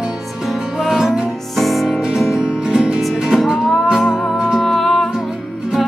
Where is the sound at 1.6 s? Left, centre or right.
Centre.